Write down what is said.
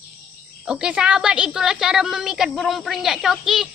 Oke sahabat, itulah cara memikat burung perenjak coki.